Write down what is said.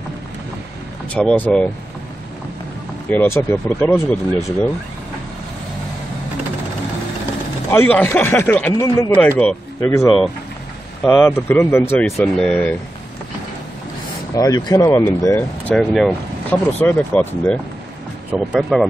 잡아서 얘는 어차피 옆으로 떨어지거든요 지금. 아, 이거 안 놓는구나 이거 여기서. 아, 또 그런 단점이 있었네. 아, 6회 남았는데 제가 그냥 탑으로 써야 될 것 같은데 저거 뺐다가.